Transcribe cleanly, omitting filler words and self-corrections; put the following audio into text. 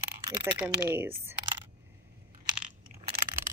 It's like a maze.